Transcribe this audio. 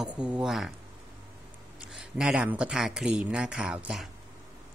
คั่ว หน้าดำก็ทาครีมหน้าขาวจ้ะ